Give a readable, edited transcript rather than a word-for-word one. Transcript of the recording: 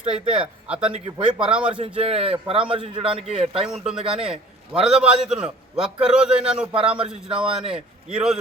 అయితే అతనికి పోయి పరామర్శించడానికి టైం ఉంటుంది, కానీ వరద బాధితులను ఒక్కరోజైనా నువ్వు పరామర్శించినావా అని ఈరోజు.